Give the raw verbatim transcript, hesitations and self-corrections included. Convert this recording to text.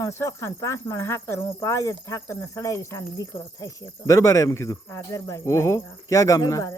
ચોખા ને પાંચ મણ હાકર હું પાવાજત ઠાકરને સડાવીશ, આનો દીકરો થશે તો. દરબારે એમ કીધું? આ દરબારી. ઓહો, ક્યાં ગામના? દરબાર.